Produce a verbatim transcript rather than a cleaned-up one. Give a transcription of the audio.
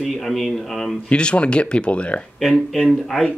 I mean, um, You just want to get people there. And and I.